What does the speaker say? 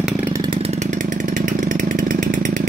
(no speech)